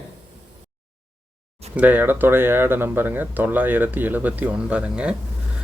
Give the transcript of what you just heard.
இந்த இடத்தோட ஏடு நம்பருங்க 979ங்க.